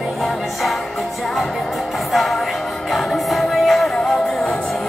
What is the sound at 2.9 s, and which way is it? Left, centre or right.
Music, centre.